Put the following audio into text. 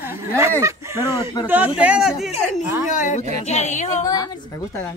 Ey, pero ¿te gusta Dos dedos, dice el niño. ¿Qué dijo? ¿Te gusta?